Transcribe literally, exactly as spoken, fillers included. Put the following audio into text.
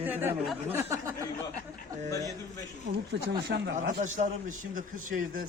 Neden oldunuz? Olup da çalışan da var. Arkadaşlarım şimdi Kırşehir'de.